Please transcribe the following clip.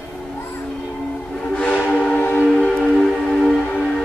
(no speech)